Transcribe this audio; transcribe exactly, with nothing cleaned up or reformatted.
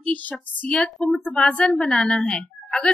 की शख्सियत को मुतवाज़न बनाना है। अगर।